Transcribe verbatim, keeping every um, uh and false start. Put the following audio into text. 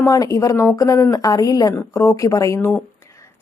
ഇവർ നോക്കുന്നതെന്ന് അറിയില്ലെന്നും റോക്കി പറയുന്നു.